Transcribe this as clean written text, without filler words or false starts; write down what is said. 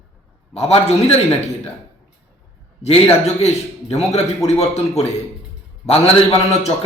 বাবার জমিদারি নাকি এটা, যে এই রাজ্যকে ডেমোগ্রাফি পরিবর্তন করে বাংলাদেশ বানানোর চক্রান্ত।